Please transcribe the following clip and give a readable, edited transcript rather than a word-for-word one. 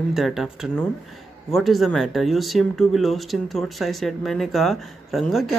That afternoon. "What is the matter? You seem to be lost in thoughts," I said. मैंने कहा, रंगा, क्या